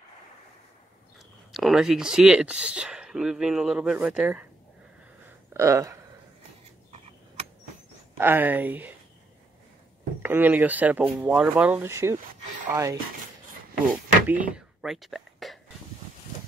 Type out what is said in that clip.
I don't know if you can see it, it's moving a little bit right there. I am gonna go set up a water bottle to shoot. I will be right back.